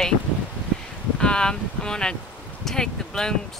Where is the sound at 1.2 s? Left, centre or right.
Centre.